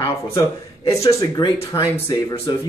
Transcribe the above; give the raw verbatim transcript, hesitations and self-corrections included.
Powerful. So it's just a great time saver. So if you